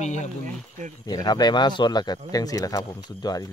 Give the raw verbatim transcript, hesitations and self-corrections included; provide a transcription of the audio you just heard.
มีครับบ่มี นี่นะครับได้มาสดแล้วก็จังสีแหละครับผมสุดยอด.